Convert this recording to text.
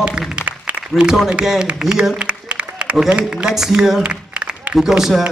Return again here, okay, next year, because.